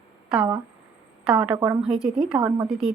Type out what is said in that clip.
তাওয়াটা গরম হয়ে যেতেই তাওয়ার মধ্যে দিয়ে।